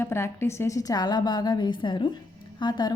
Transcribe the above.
Practice చేసి చాలా బాగా వేశారు. ఆ తర్వాత.